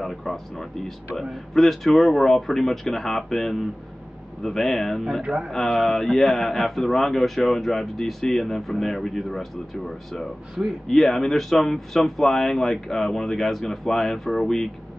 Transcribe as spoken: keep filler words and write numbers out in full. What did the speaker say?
Out across the Northeast. But Right. for this tour, we're all pretty much gonna hop in the van and drive. Uh, yeah, after the Rongo show and drive to D C, and then from there we do the rest of the tour. So sweet. Yeah, I mean, there's some, some flying. Like uh, one of the guys is gonna fly in for a week.